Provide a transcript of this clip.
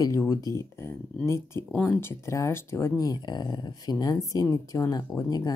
Ljudi, niti on će tražiti od nje finansije, niti ona od njega.